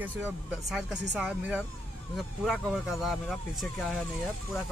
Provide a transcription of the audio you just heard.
Side का शीशा है, मिरर, मतलब पूरा कवर कर रहा है मेरा, पीछे क्या है नहीं है पूरा।